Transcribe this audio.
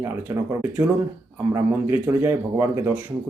আলোচনা করব। চলুন আমরা মন্দিরে চলে যাই, ভগবানকে দর্শন করি।